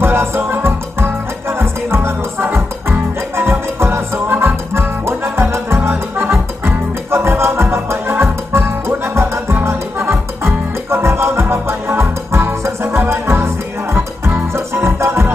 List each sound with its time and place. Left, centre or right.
0.0 s music: right
11.4 s music: right
14.5 s music: right